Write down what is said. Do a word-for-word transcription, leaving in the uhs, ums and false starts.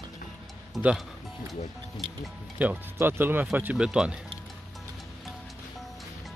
Da. Ia uite, toată lumea face betoane.